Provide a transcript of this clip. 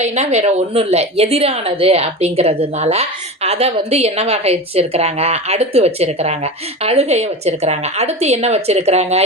வேற ஒன்றும் இல்லை, எதிரானது அப்படிங்கிறதுனால அதை வந்து என்னவாக வச்சிருக்கிறாங்க? அடுத்து வச்சிருக்கிறாங்க, அழுகையை வச்சிருக்கிறாங்க. அடுத்து என்ன வச்சிருக்கிறாங்க?